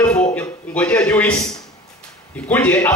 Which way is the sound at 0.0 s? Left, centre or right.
Centre.